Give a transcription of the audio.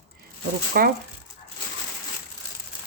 Рукав.